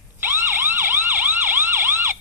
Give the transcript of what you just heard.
(no speech)